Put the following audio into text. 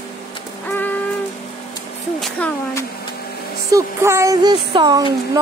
Sukha one. Sukha is a song,